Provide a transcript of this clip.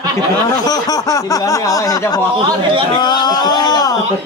ที่เหลือเนี่ยเอาไว้ให้เจ้าของ อ๋อที่เหลือ